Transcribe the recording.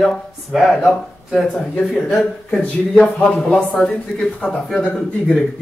7 على 3 هي فعلا كتجي ليا في هاد البلاصة اللي كيتقاطع فيها داك ال y.